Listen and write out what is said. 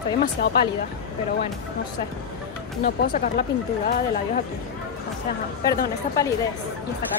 Estoy demasiado pálida, pero bueno, no sé. No puedo sacar la pintura de labios aquí. O sea, perdón, esta palidez y esta cara.